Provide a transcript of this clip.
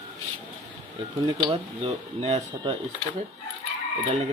ये खुलने के बाद जो नया छोटा स्पॉकेट ये डालने के।